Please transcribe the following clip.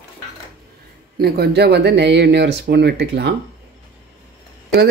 இன்னும் கொஞ்சம் வந்து நெய் இன்னும் ஒரு ஸ்பூன் விட்டுக்கலாம். இது வந்து